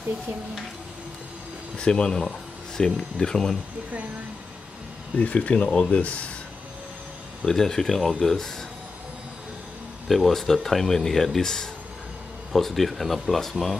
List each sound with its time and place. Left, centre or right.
1.8 s speech: centre
5.1 s speech: left
7.4 s speech: centre
10.0 s speech: centre